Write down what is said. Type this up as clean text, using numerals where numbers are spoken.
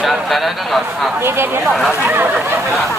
ได้ก่อน เดี๋ยวเดี๋ยวเดี๋ยว